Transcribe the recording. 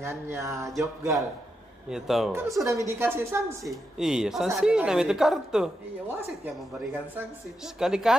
Pertanyaannya Jobgal. Iya tahu. Kan sudah dikasih sanksi. Iya, sanksi namanya itu kartu. Iya, wasit yang memberikan sanksi. Sekali-kali.